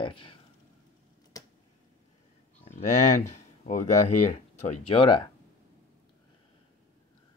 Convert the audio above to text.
And then what we got here, Toyota.